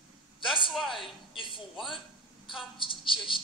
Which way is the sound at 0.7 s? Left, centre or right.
Centre.